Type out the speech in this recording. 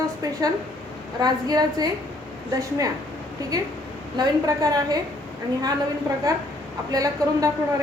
Special राजगिराचे दशम्या. ठीक आहे, नवीन प्रकार आहे आणि हा नवीन प्रकार आपल्याला करून दाखवणार.